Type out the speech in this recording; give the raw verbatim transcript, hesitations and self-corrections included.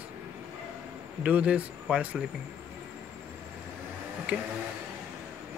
Do this while sleeping. Okay.